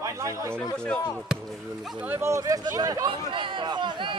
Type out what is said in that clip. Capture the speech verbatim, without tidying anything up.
Że zdolnym to ja kurwa przychodziłem.